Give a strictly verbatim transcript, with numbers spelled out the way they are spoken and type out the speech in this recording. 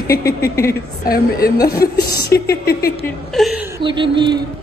I'm in the machine. Look at me.